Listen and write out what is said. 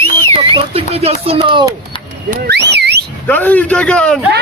ప్రతిజ్ఞ చేస్తున్నాం. జై జగన్.